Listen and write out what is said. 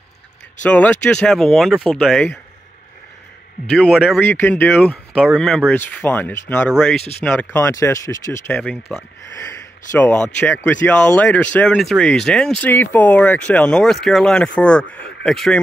So let's just have a wonderful day. Do whatever you can do, but remember, it's fun. It's not a race. It's not a contest. It's just having fun. So I'll check with y'all later. 73s, NC4XL, North Carolina for Extreme.